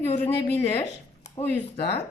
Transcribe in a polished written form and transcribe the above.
Görünebilir. O yüzden.